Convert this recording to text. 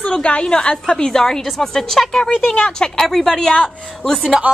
Little guy, you know, as puppies are, he just wants to check everything out, check everybody out, listen to all